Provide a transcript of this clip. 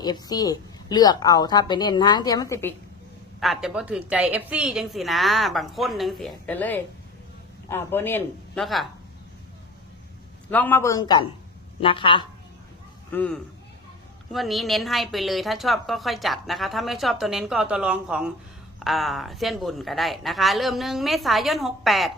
FC เลือกเอาถ้าไปเน้นทางเทียมันสิไป อาจจะบ่ถือใจ FC จังสินะ บางคนจังสิก็เลย บ่เน้นเนาะค่ะ ลองมาเบิ่งกันนะคะ วันนี้เน้นให้ไปเลยถ้าชอบก็ค่อยจัดนะคะ ถ้าไม่ชอบตัวเน้นก็เอาตัวรองของ เซียนบุญก็ได้นะคะ เริ่ม1 เมษายน68